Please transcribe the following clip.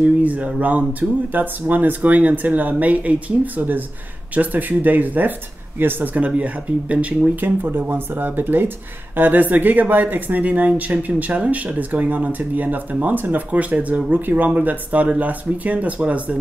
Series Round 2. That's one is going until May 18th, so there's just a few days left. I guess that's going to be a happy benching weekend for the ones that are a bit late. There's the Gigabyte X99 Champion Challenge that is going on until the end of the month. And of course, there's a Rookie Rumble that started last weekend, as well as the